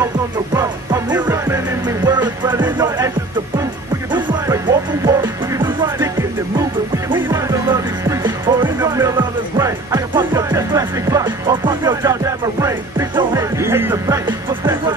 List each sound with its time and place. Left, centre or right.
0.6 s music: centre
4.1 s music: centre
7.2 s music: centre